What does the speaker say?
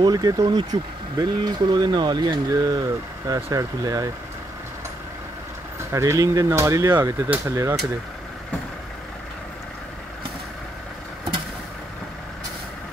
کھول کے تے اوہنوں چک، بالکل اوہدے نال ای انج ایس سائیڈ توں لے آئے۔ ریلنگ دے نال ای لیا کے تے تھلے رکھ دے۔